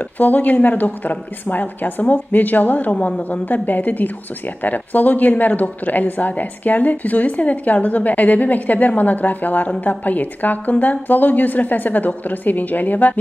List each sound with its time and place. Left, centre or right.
0.2 s a woman's voice: left